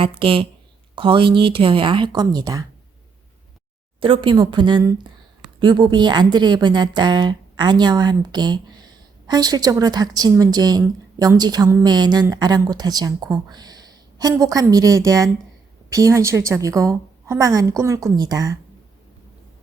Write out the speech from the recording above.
낮게 거인이 되어야 할 겁니다. 트로피모프는 류보비 안드레예브나 딸 아냐와 함께 현실적으로 닥친 문제인 영지 경매에는 아랑곳하지 않고 행복한 미래에 대한 비현실적이고 허망한 꿈을 꿉니다.